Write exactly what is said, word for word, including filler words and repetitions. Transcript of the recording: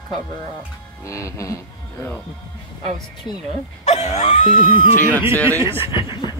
Cover up. Mm-hmm. Yeah. I was Tina. Yeah. Tina Titties.